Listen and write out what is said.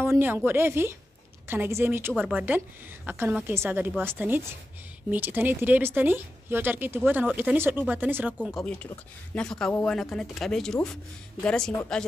Wanni an godhee fi kana gizee miicuu barbaaddan akkanuma keessaa gadi baastaniiti miicitanii itti deebistanii, yoo carqii itti gootan hodhitanii hodhuu baattanis rakkoo hin qabu jechuudha. Nafa kaawwa waan akkanatti qabee jiruuf gara siin hodhaa.